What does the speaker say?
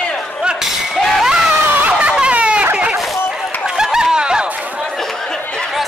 Wow!